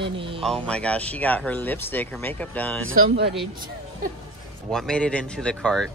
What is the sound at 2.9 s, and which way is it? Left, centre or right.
Speech, right.